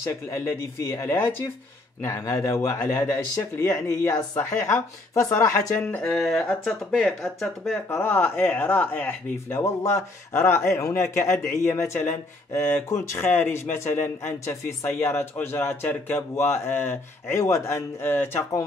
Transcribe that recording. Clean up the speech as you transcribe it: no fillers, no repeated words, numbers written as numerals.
الشكل الذي فيه الهاتف. نعم، هذا هو على هذا الشكل، يعني هي الصحيحة. فصراحة التطبيق رائع رائع حبيب، لا والله رائع. هناك أدعية، مثلا كنت خارج مثلا أنت في سيارة أجرة تركب، وعوض أن تقوم.